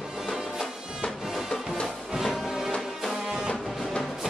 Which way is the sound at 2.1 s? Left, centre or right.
Centre.